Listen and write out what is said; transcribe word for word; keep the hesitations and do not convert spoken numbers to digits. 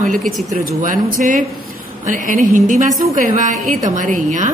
એટલે કે ચિત્ર જોવાનું છે અને એને હિન્દીમાં શું કહેવાય એ તમારે અહીંયા.